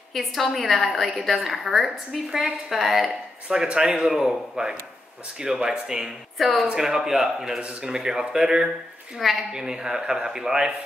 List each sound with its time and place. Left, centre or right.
0.1 s a woman's voice: centre
3.4 s speech: centre
4.0 s speech: centre
6.3 s a woman's voice: centre
6.7 s speech: centre